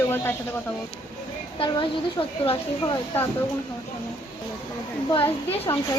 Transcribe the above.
তার সাথে কথা বলবো। তার বয়স যদি 70-80 হয় তাতেও কোনো সমস্যা নেই। বয়স দিয়ে সংসার।